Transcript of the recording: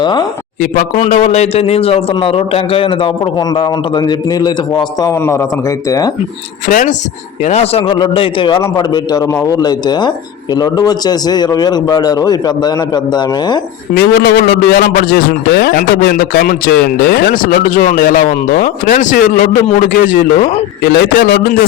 ఈ పక్కన ఉండే వాళ్ళు అయితే నీళ్ళు చల్లుతున్నారు, టెంకాయ అనేది అప్పడకుండా ఉంటదని చెప్పి నీళ్ళు అయితే పోస్తా ఉన్నారు అతనికైతే. ఫ్రెండ్స్, వినాయక లడ్డు అయితే వేలంపాటు పెట్టారు మా ఊర్లో అయితే. ఈ లడ్డు వచ్చేసి 20,000కు పాడారు ఈ పెద్ద ఆయన పెద్ద ఆమె. మీ ఊర్లో కూడా లడ్డు వేలంపాటు చేసి ఉంటే ఎంత పోయిందో కామెంట్ చేయండి. ఫ్రెండ్స్, లడ్డు చూడండి ఎలా ఉందో. ఫ్రెండ్స్, ఈ లడ్డు 3 కేజీలు. వీళ్ళైతే లడ్డుని.